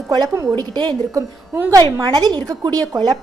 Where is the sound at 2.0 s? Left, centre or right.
Right.